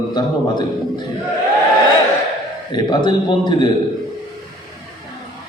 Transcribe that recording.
তারাও বাতিলপন্থী। এই বাতিলপন্থীদের।